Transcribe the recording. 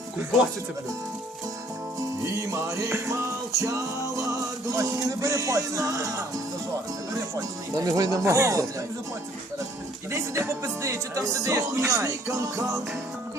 Ковбаситься, блядь. И морей молчала. Тільки не бери пальці. За жар, не бери пальці. Там його й немає. Вже пальці. Іди сюди попизди, що там сидиш, хуняй. Канкан.